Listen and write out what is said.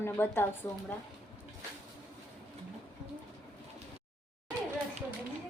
તમને બતાવશું હમણાં.